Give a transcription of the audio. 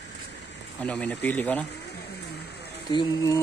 Ano, may napili ka na? Ito yung